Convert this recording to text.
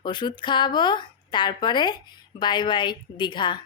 ওষুধ খাওয়াবো, তারপরে বাই বাই দীঘা।